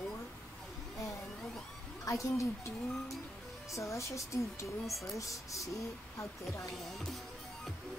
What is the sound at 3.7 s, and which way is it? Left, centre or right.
Speech, left.